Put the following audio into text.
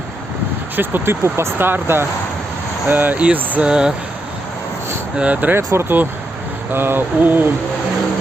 Щось по типу бастарда із Дредфорту у.